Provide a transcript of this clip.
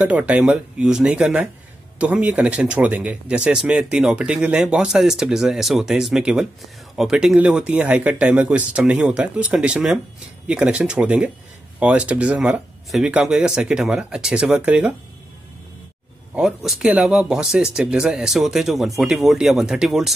Cut और timer use नहीं करना है तो हम ये कनेक्शन छोड़ देंगे। जैसे इसमें 3 ऑपरेटिंग रिले हैं, बहुत सारे स्टेबलाइजर ऐसे होते हैं जिसमें केवल ऑपरेटिंग रिले होती है, high cut timer कोई सिस्टम नहीं होता है, तो उस कंडीशन में हम ये कनेक्शन छोड़ देंगे और स्टेबलाइजर हमारा फिर भी काम करेगा, सर्किट हमारा अच्छे से वर्क करेगा। और उसके अलावा बहुत से स्टेबलाइजर ऐसे होते हैं जो 140 वोल्ट या 130 वोल्ट।